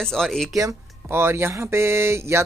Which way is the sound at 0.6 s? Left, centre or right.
Right.